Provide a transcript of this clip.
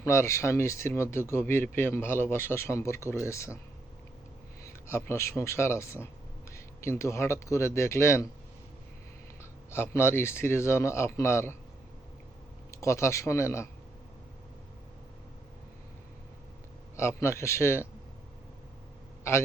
আপনার স্বামী স্ত্রীর মধ্যে গভীর প্রেম ভালোবাসা সম্পর্ক রয়েছে, আপনার সংসার আছে, কিন্তু হঠাৎ করে দেখলেন আপনার স্ত্রী যেন আপনার কথা শোনে না, আপনাকে সে।